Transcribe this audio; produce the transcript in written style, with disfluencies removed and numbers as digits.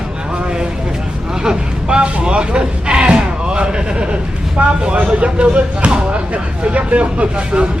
ป้าบอย ป้าบอย ขยับเร็วด้วย ขยับเร็ว